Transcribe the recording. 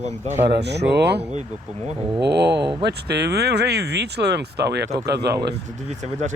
Вам дам Хорошо. номер правової допомоги. О, бачите, і ви вже і ввічливим став, як Так, оказалось. Ну, дивіться, ви навіть.